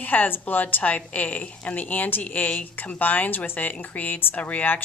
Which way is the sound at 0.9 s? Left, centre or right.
Left.